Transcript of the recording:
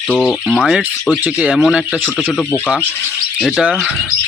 তো মাইটস হচ্ছে কি এমন একটা ছোট ছোট পোকা, এটা।